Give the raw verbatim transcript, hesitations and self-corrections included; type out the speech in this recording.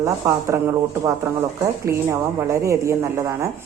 പാത്രങ്ങൾ, ഓട്ടുപാത്രങ്ങളൊക്കെ ക്ലീൻ ആവാൻ വളരെയധികം നല്ലതാണ്.